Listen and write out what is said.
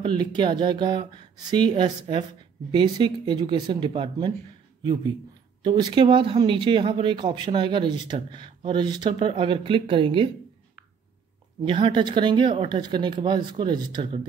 पर लिख के आ जाएगा CSF basic education department UP। तो इसके बाद हम नीचे यहाँ पर एक ऑप्शन आएगा रजिस्टर, और रजिस्टर पर अगर क्लिक करेंगे, यहाँ टच करेंगे और टच करने के बाद इसको रजिस्टर कर देंगे।